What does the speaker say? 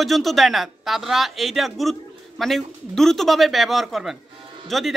পর্যন্ত দেয় না, তারা এইটা মানে দ্রুতভাবে ব্যবহার করবেন। যদি।